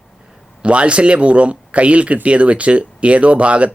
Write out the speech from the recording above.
വാത്സല്യപൂർവ്വം കയ്യിൽ കിട്ടിയത് വെച്ച് ഏതോ ഭാഗത്ത്.